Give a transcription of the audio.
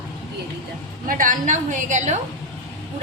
দিয়ে দিলাম। আমার রান্না হয়ে গেল।